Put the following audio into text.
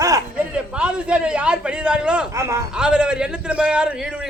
என்னுடைய பாத சேவை யார் பணிகிறார்களோ ஆமா. அவரவர் எண்ணத்தின் பிரகாரம் நீடுழி.